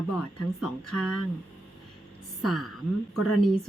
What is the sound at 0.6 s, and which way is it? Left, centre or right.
Speech, centre.